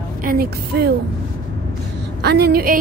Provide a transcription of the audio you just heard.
En ik film. Anne nu.